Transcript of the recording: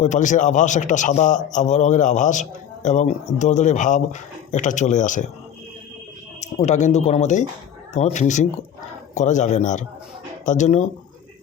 ওই পালিশের আভাস একটা সাদা রঙের আভাস এবং দরদরে ভাব একটা চলে আসে। ওটা কিন্তু কোনো মতেই তোমার ফিনিশিং করা যাবে না আর। তার জন্য।